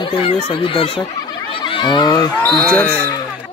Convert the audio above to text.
हुए सभी दर्शक और टीचर्स।